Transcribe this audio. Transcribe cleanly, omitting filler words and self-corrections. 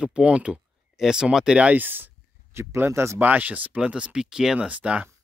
Outro ponto são materiais de plantas baixas, plantas pequenas, tá?